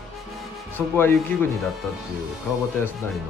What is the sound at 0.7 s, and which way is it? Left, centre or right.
Speech, centre.